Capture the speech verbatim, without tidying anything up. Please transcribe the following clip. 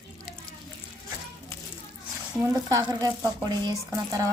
ముందు కాకరకాయ పకోడీ చేసుకున్న తర్వాత.